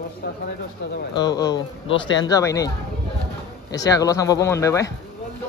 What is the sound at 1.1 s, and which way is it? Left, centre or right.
Speech, centre.